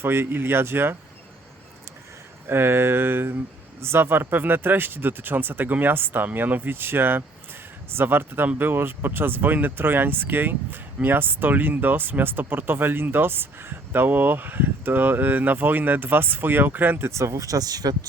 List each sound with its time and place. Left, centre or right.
0.0 s speech: right
2.5 s speech: right
17.0 s speech: right